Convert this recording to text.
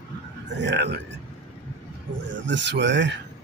Yeah, land this way.